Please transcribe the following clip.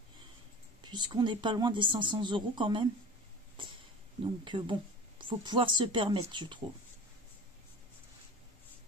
Puisqu'on n'est pas loin des 500 € quand même. Donc bon, faut pouvoir se permettre, je trouve.